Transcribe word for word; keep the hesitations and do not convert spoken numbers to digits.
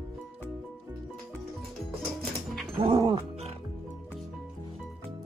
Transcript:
(no speech)